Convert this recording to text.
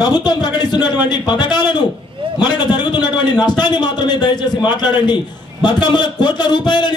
ప్రభుత్వం ప్రకటిస్తున్నటువంటి పథకాలను, మనకు జరుగుతున్నటువంటి నష్టాన్ని మాత్రమే దయచేసి మాట్లాడండి. బతుకమ్మల కోట్ల రూపాయలని.